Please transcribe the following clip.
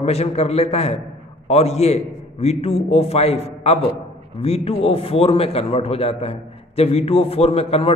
Formation कर लेता है और ये V2O5 अब V2O4 में कन्वर्ट हो जाता है। जब V2O4 में कन्वर्ट